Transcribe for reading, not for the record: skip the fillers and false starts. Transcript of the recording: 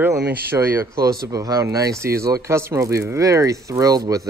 Let me show you a close-up of how nice these look. Customer will be very thrilled with